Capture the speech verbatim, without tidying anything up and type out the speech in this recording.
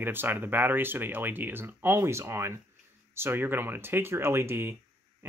Negative side of the battery, so the L E D isn't always on. So you're gonna wanna take your L E D.